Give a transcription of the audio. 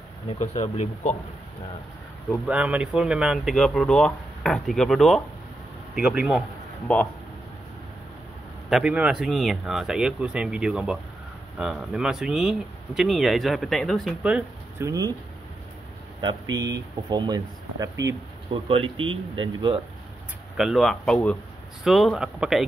Ni aku rasa boleh buka. Nah, lubang manifold memang 32, 32, 35. Nampak? Tapi memang sunyi. Ha, saya aku send video gambar. Ha, memang sunyi. Macam ni je exhaust Hypertech tu, simple, sunyi, tapi performance, tapi berkualiti dan juga keluar power. So aku pakai.